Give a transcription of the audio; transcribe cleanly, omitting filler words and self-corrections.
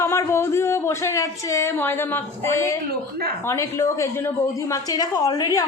আমার বৌদিও বসে গেছে ময়দা মাখতে। অনেক লোক না, অনেক লোক, এর জন্য বৌদি মাখছে। এই দেখো অলরেডি।